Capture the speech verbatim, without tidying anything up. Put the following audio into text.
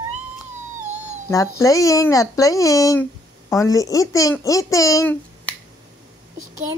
Not playing, not playing. Only eating, eating. Ich.